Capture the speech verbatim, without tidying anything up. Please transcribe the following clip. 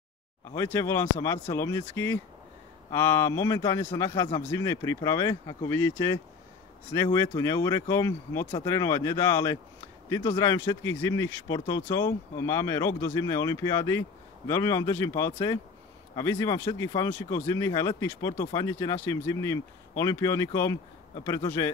Ahojte, volám sa Marcel Lomnický a momentálne sa nachádzam v zimnej príprave. Ako vidíte, snehu je tu neúrekom, moc sa trénovať nedá, ale týmto zdravím všetkých zimných športovcov. Máme rok do zimnej olympiády, veľmi vám držím palce a vyzývam všetkých fanúšikov zimných aj letných športov, fandite našim zimným olympionikom, pretože